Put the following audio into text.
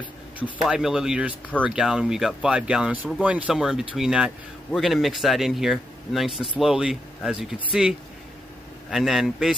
To 5 milliliters per gallon. We got 5 gallons, so we're going somewhere in between that. We're going to mix that in here nice and slowly, as you can see. And then basically